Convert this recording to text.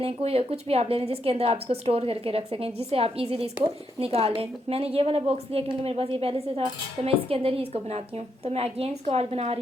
कोई कुछ भी आप ले लें जिसके अंदर आप इसको स्टोर करके रख सकें, जिससे आप इजीली इसको निकाल लें। मैंने ये वाला बॉक्स लिया क्योंकि मेरे पास ये पहले से था, तो मैं इसके अंदर ही इसको बनाती हूँ। तो मैं अगेन इसको आज बना रही।